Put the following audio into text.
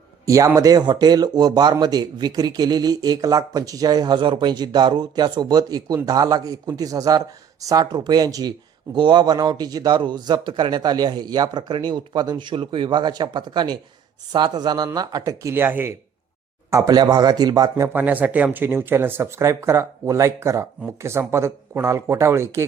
यामध्ये हॉटेल व बारमध्ये विक्री केलेली 1,45,000 रुपयांची दारू, त्यासोबत एकूण 10,29,060 रुपयांची गोवा बनावटीची दारू जप्त करण्यात आली आहे. या प्रकरणी उत्पादन शुल्क विभागाच्या पथकाने सात जणांना अटक केली आहे. आपल्या भागातील बातम्या पाहण्यासाठी आमचे news channel subscribe करा व लाईक करा. मुख्य संपादक कुणाल कोठावळे के.